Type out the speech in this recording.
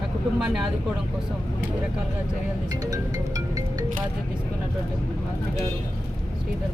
ఆ కుటుంబాన్ని ఆదుకోవడం కోసం అన్ని రకాలుగా చర్యలు తీసుకునేందుకు బాధ్యత తీసుకున్నటువంటి మన మంత్రి గారు శ్రీధర్.